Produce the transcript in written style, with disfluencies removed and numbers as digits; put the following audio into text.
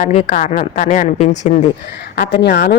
కారణం తనే అనిపించింది. అతని.